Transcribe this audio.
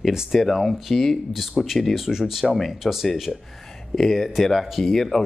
Eles terão que discutir isso judicialmente, ou seja, terá que ir ao